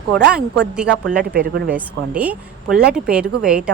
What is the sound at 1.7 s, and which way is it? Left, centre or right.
Speech, centre.